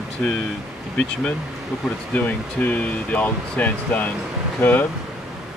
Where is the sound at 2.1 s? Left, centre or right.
Left.